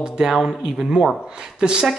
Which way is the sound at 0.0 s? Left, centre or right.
Centre.